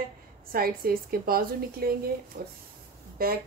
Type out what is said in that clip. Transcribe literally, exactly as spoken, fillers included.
Side से इसके बाजू निकलेंगे और बैक।